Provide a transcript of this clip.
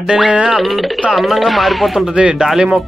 అంత అందంగా మారిపోతుంటది. డాలీ మొక్క.